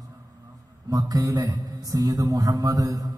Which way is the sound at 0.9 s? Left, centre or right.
Right.